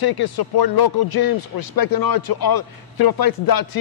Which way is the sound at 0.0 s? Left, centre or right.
Left.